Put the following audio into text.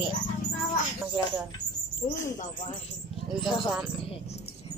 มาสิละเดือน Bawang. 1 2 3.